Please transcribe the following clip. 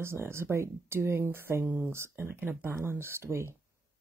Isn't it? It's about doing things in a kind of balanced way.